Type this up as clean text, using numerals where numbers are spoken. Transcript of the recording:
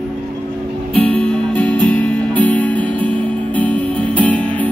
(no speech)